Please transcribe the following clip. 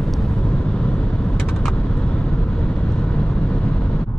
(no speech)